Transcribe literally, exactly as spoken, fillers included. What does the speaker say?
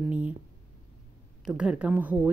है। तो घर का माहौल।